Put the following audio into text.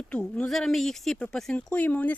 Ну, зараз ми їх всі пропасинкуємо, вони.